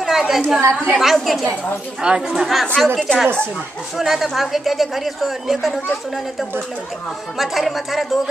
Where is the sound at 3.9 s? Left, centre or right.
Centre.